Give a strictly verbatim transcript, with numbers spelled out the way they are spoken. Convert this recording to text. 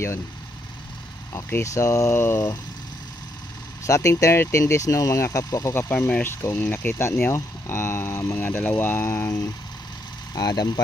Yun. Okay, so sa ating thirteen days, no, mga kapwa ko ka-farmers, kung nakita niyo, uh, mga dalawang uh, dampa.